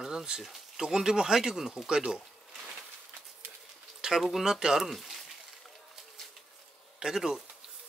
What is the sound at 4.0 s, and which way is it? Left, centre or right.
Speech, centre.